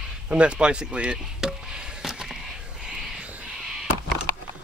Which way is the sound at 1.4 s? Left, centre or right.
Centre.